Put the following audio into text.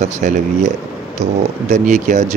तक सेल हुई है। तो then ये क्या?